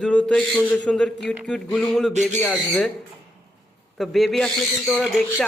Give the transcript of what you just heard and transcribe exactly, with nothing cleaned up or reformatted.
দ্রুতই সুন্দর সুন্দর কিউট কিউট গুলুমুলু বেবি আসবে। তো বেবি আসলে কিন্তু ওরা দেখতে।